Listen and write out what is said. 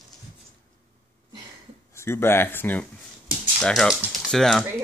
Scoot back, Snoop. Back up. Sit down.